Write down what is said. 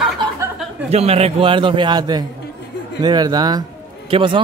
Yo me recuerdo, fíjate. De verdad. ¿Qué pasó?